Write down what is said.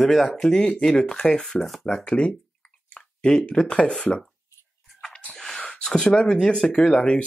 Vous avez la clé et le trèfle. La clé et le trèfle. Ce que cela veut dire, c'est que la réussite